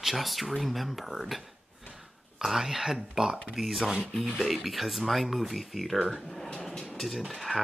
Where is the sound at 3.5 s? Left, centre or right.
Centre.